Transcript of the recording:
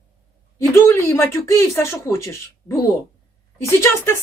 І дулі, і матюки, і все, що хочеш, було. І зараз те.